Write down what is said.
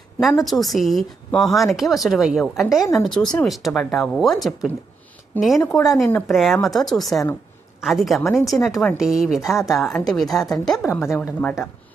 నన్ను చూసి మోహానికి వశుడివయ్యావు, అంటే నన్ను చూసి నువ్వు ఇష్టపడ్డావు అని చెప్పింది. నేను కూడా నిన్ను ప్రేమతో చూశాను. అది గమనించినటువంటి విధాత, అంటే విధాత అంటే బ్రహ్మదేవుడు అనమాట.